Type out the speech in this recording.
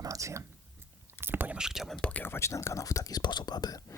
Ponieważ chciałbym pokierować ten kanał w taki sposób, aby